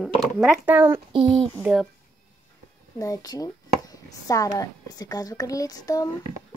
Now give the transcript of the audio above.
Мрак там и да... Значи, Сара се казва кралицата.